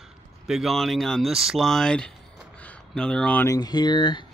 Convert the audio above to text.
Big awning on this slide. Another awning here.